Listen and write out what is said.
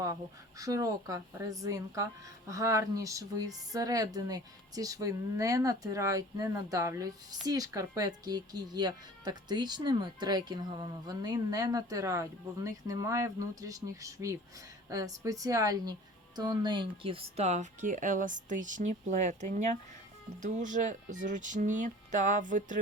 Широка резинка, гарні шви, зсередини ці шви не натирають, не надавлюють. Всі шкарпетки, які є тактичними, трекінговими, вони не натирають, бо в них немає внутрішніх швів. Спеціальні тоненькі вставки, еластичні плетення, дуже зручні та витривалі.